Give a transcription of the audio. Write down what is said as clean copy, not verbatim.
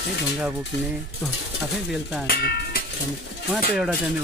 है, ढुङ्गा बोक्ने, आफै बेल्चा हान्ने। अनि उहाँ त एउटा चाहिँ।